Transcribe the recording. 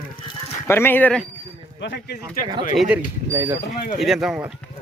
परमे इधर रे. इधर घे, इधर इधर त्यांचा मोबाईल.